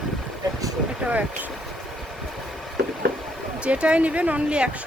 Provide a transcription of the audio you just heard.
100। এটাও 100। যেটাই নেবেন অনলি 100।